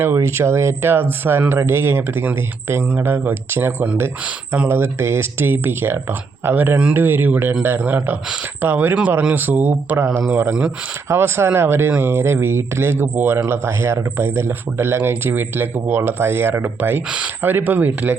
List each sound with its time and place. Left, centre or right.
0.0 s speech: right